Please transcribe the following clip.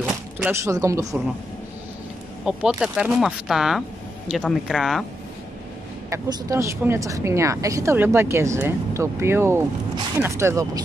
Τουλάχιστον στο δικό μου το φούρνο. Οπότε παίρνουμε αυτά για τα μικρά. Ακούστε τώρα να σας πω μια τσαχπινιά. Έχετε το Leberkäse, το οποίο είναι αυτό εδώ όπως.